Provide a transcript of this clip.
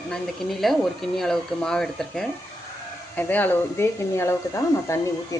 நான் இந்த கிண்ணியில் ஒரு கிண்ணி அளவுக்கு மாவு எடுத்திருக்கேன். இதே கிண்ணி அளவுக்கு தான் நான் தண்ணி ஊற்றி.